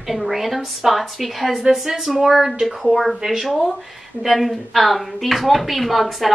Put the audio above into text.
In random spots, because this is more decor visual than these won't be mugs that